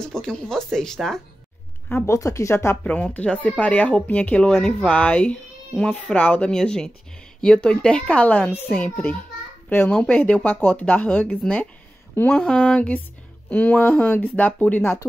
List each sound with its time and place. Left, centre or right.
0.0 s speech: centre
2.0 s speech: left
2.8 s speech: left
4.5 s speech: centre
4.8 s speech: left
6.5 s speech: centre
9.7 s speech: left
9.9 s speech: left